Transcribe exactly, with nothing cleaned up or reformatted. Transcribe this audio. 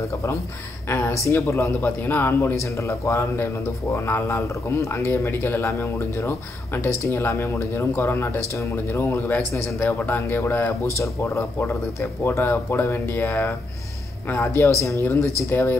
அதுக்கப்புறம் சிங்கப்பூரில் வந்து பார்த்தீங்கன்னா ஆன்போர்டிங் சென்டரில் குவாரண்டைன் வந்து ஃபோ நாலு நாள் இருக்கும். அங்கேயே மெடிக்கல் எல்லாமே முடிஞ்சிடும், டெஸ்டிங் எல்லாமே முடிஞ்சிடும், கொரோனா டெஸ்ட்டும் முடிஞ்சிடும். உங்களுக்கு வேக்சினேஷன் தேவைப்பட்டால் அங்கேயே கூட பூஸ்டர் போடுற போடுறதுக்கு தே போட போட வேண்டிய அத்தியாவசியம் இருந்துச்சு, தேவை.